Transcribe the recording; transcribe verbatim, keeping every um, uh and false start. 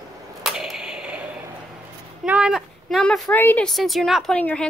Now I'm now I'm afraid since you're not putting your hands.